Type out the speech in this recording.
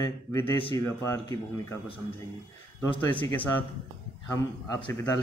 विदेशी व्यापार की भूमिका को समझाइए। दोस्तों, इसी के साथ हम आपसे विदा।